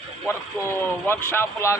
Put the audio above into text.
Work shop లాగా.